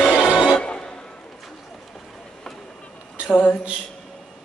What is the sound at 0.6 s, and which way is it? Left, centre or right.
Music, left.